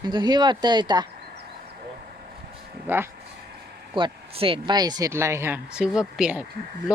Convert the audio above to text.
Onko hyvä töitä? Hyvä. กวาดเศษใบเศษอะไรค่ะ ซื้อว่าเปียก.